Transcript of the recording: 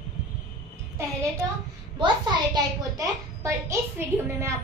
पहले तो बहुत सारे टाइप होते हैं, पर इस वीडियो में मैं।